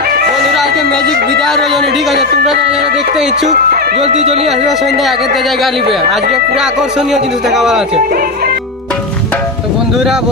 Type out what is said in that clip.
বন্ধুরা, আজকে ম্যাজিক বিদায় রজনী, ঠিক আছে? তোমরা যারা যারা দেখতে ইচ্ছুক জলদি জলদি আসবে সন্ধ্যায় আগের জায়গা নিবে। আজকে পুরো আকর্ষণীয় জিনিস দেখাবার আছে। তো বন্ধুরা।